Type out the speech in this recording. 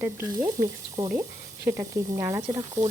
দিয়ে মিক্সড করে সেটাকে নাড়াচাড়া করে।